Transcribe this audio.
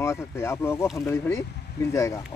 मंगा सकते हैं, आप लोगों को होम डिलीवरी मिल जाएगा।